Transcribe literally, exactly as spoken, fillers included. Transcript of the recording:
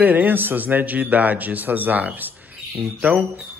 Diferenças, né, de idade, essas aves. Então,